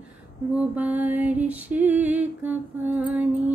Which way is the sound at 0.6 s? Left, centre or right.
Centre.